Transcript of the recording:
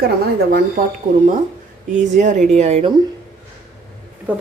சீக்கிரமாக இந்த one pot kurma ஈஸியாக ரெடி ஆகிடும். இப்போ.